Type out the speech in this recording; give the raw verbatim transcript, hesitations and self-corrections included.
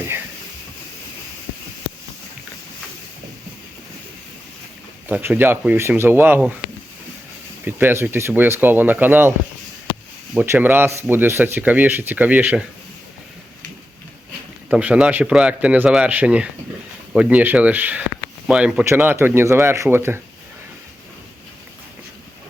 Так що дякую всім за увагу. Підписуйтесь обов'язково на канал, бо чим раз буде все цікавіше, цікавіше. Там ще наші проекти не завершені. Одні ще лише маємо починати, одні завершувати.